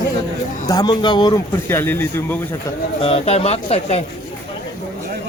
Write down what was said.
धामणगाववरून फरशी आलेली तुम्ही बघू शकता. काय मागताय काय?